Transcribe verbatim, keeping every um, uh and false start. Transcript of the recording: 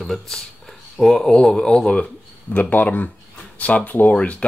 Of it's all, all of all the the bottom subfloor is done.